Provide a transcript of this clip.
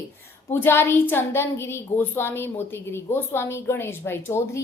પૂજારી ચંદનગીરી ગોસ્વામી, મોતીગીરી ગોસ્વામી, ગણેશભાઈ ચૌધરી.